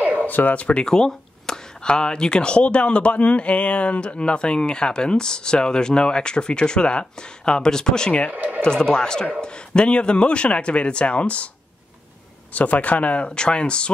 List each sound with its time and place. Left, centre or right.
0.2 s speech: left
0.8 s speech: centre
8.3 s speech: right
8.6 s speech: centre
12.5 s speech: left